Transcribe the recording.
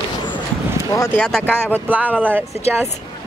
Вот я такая вот плавала сейчас.